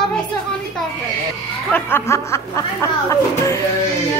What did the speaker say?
Սեղանի տակ է։